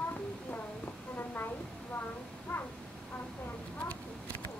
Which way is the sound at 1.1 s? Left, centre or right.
Left.